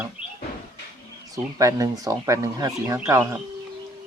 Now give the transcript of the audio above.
0812815459 นะครับ